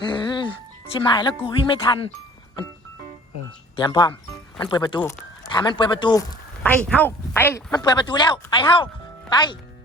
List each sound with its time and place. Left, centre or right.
0.0 s music: centre
0.9 s speech: centre
3.8 s speech: centre
6.6 s speech: centre